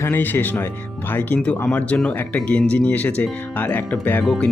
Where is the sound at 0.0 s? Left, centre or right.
Left.